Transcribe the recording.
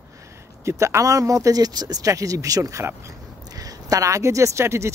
কিন্তু আমার মতে যে স্ট্র্যাটেজি ভীষণ খারাপ। তার আগে যে স্ট্র্যাটেজি